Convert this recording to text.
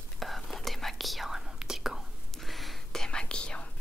Mon démaquillant et mon petit gant démaquillant.